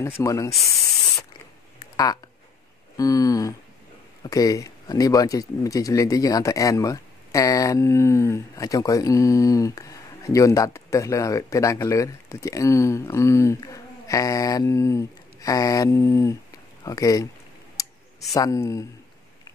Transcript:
ស្មើនឹង S A M។ OK នេះបើជាសំឡេងទីយើងអានថា n មើល n អាចុងក្រោយ យកអណ្ដាតទៅលើเพดานខាងលើទៅជា n n n។ OK sun។